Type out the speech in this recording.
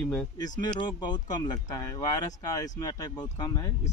इसमें रोग बहुत कम लगता है, वायरस का इसमें अटैक बहुत कम है।